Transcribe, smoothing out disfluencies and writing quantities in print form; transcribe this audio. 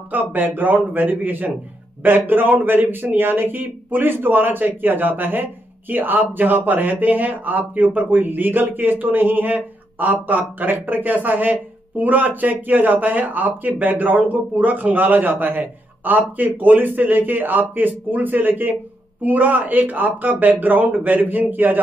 आपका background verification यानी कि पुलिस द्वारा चेक किया जाता है कि आप जहां पर रहते हैं आपके ऊपर कोई लीगल केस तो नहीं है, आपका करेक्टर कैसा है, पूरा चेक किया जाता है। आपके बैकग्राउंड को पूरा खंगाला जाता है, आपके कॉलेज से लेके आपके स्कूल से लेके पूरा एक आपका बैकग्राउंड वेरिफिकेशन किया जाता।